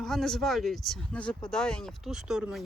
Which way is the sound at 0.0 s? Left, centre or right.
Centre.